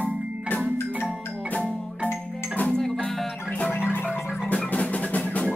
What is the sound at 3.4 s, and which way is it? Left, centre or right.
Music, left.